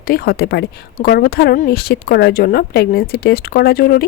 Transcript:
হতে পারে। গর্ভধারণ নিশ্চিত করার জন্য প্রেগন্যান্সি টেস্ট করা জরুরি।